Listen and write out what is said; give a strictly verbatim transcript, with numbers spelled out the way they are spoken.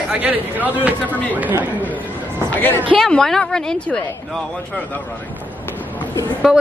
I get it. You can all do it except for me. I get it. Cam, why not run into it? No, I want to try without running. But